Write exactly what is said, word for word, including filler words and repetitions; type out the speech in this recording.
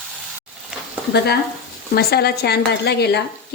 बघा, मसाला छान भाजला गेला.